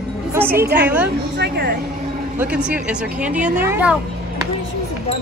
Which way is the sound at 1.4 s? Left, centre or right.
Right.